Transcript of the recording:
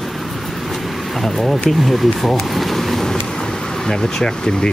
I've been here before. Never checked in before.